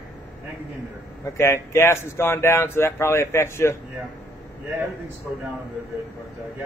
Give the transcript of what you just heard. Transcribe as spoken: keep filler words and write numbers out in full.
Hanging in there. Okay. Gas has gone down, so that probably affects you. Yeah. Yeah, everything's slowed down a little bit, but uh, gas.